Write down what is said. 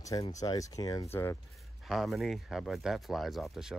10 size cans of hominy. How about that flies off the shelf?